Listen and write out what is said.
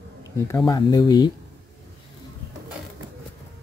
Thì các bạn lưu ý.